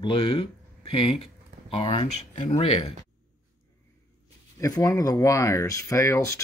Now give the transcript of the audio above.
Blue, pink, orange, and red. If one of the wires fails